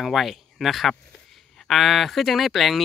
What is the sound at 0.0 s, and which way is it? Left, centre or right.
Speech, centre.